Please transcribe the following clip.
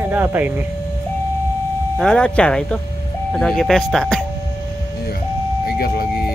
Ada apa ini? Ada acara itu? Ada lagi pesta. Iya, Eiger lagi.